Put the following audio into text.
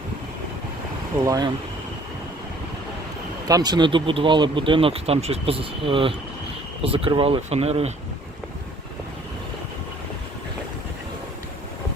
Lion. Там ще не добудували будинок, там щось позакривали фанерою.